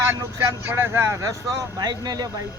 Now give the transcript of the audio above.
આ નુકસાન પડે છે આ રસ્તો. બાઈક ને લે બાઈક.